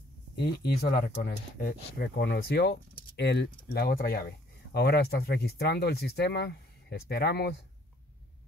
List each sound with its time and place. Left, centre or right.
0.4 s speech: left